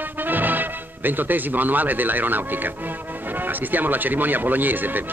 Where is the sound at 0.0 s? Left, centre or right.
Right.